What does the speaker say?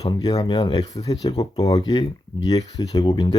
전개하면 x세제곱 더하기 2x제곱인데.